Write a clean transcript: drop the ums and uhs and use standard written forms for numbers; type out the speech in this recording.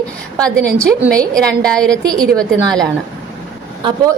15 May 2024. അപ്പോൾ